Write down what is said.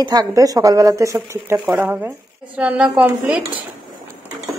থাকবে, সকালবেলাতে সব ঠিকঠাক করা হবে। রান্না কমপ্লিট।